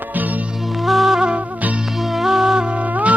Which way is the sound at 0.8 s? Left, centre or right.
Centre.